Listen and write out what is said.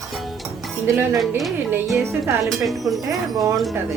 ఇందులోనండి నెయ్యి వేసి తాలింపు పెట్టుకుంటే బాగుంటుంది.